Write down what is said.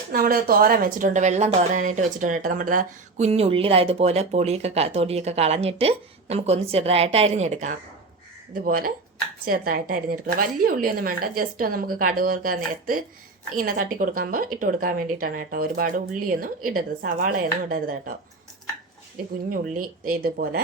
നമ്മൾ തോരൻ വെച്ചിട്ടുണ്ട്, വെള്ളം തോരാനായിട്ട് വെച്ചിട്ടുണ്ട് കേട്ടോ. നമ്മുടെ കുഞ്ഞുള്ളി ഇതുപോലെ തൊലിയൊക്കെ കളഞ്ഞിട്ട് നമുക്കൊന്ന് ചെറുതായിട്ട് അരിഞ്ഞെടുക്കാം. ഇതുപോലെ ചെറുതായിട്ട് അരിഞ്ഞെടുക്കണം. വലിയ ഉള്ളിയൊന്നും വേണ്ട, ജസ്റ്റ് ഒന്ന് നമുക്ക് കടുക് വറുക്കാൻ നേരത്ത് ഇങ്ങനെ തട്ടി കൊടുക്കുമ്പോൾ ഇട്ട് കൊടുക്കാൻ വേണ്ടിയിട്ടാണ് കേട്ടോ. ഒരുപാട് ഉള്ളിയൊന്നും ഇടരുത്, സവാളയൊന്നും ഇടരുത് കേട്ടോ. ഇത് കുഞ്ഞുള്ളി ഇതുപോലെ.